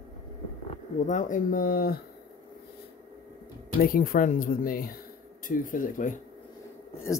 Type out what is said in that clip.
Without him making friends with me too physically. Is